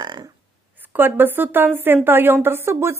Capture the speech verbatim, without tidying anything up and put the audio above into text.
Skuad besutan Shin Tae-yong tersebut.